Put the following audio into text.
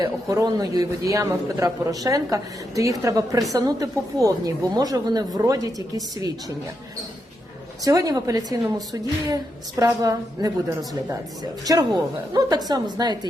Охороною і водіями Петра Порошенка, то їх треба пресанути по повній, бо може вони вродять якісь свідчення. Сьогодні в апеляційному суді справа не буде розглядатися. Вчергове. Ну, так само, знаєте.